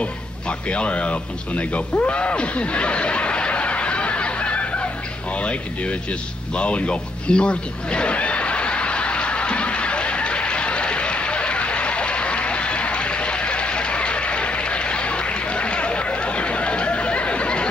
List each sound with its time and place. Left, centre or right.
0.0 s speech: left
2.0 s snicker: left
5.4 s speech: left
6.5 s a sound: left